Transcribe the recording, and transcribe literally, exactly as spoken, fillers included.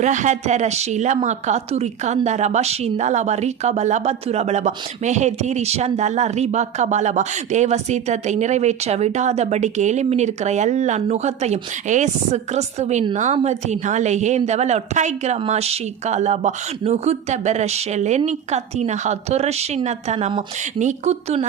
ரஹதர ஷிலமா காத்துரி காந்த ரபஷிந்தலப ரீகப லப துரபலப மெஹே தீரி சந்தல ரீபா கபலபா. தேவ சீத்தத்தை நிறைவேற்ற விடாதபடிக்கு எழும்பி நிற்கிற எல்லா நுகத்தையும் ஏசு கிறிஸ்துவின் நாமத்தினாலே ஏந்தவல டைக்ரமா ஷிகாலபா நுகுத்த பெரஷெலெனி கத்தினஹா துரஷினத்தனமா நீ குத்து.